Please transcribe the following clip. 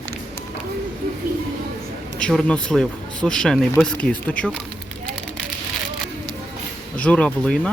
Чорнослив сушений без кісточок. Журавлина.